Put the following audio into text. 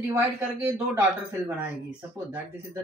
Divide करके दो daughter cell बनाएगी। Suppose that this is the